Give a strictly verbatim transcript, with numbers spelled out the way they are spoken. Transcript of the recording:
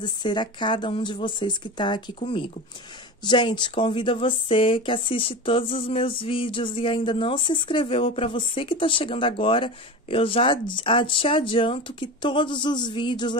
Agradecer a cada um de vocês que tá aqui comigo. Gente, convido você que assiste todos os meus vídeos e ainda não se inscreveu, ou para você que tá chegando agora, eu já te adianto que todos os vídeos